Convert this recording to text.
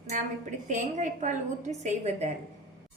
நாம் இப்படி தேங்காய் பால் ஊற்றி செய்வதால்.